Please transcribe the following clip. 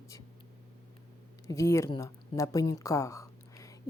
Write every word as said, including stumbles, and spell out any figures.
Вірно, на пеньках.